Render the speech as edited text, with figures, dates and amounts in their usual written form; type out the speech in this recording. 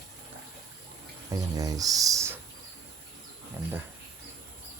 Ayan guys. Ganda.